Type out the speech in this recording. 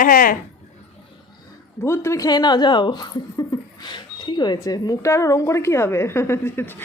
হ্যাঁ ভূত, তুমি খেয়ে নাও, যাও। ঠিক হয়েছে, মুখটা আরো রং করে কি হবে?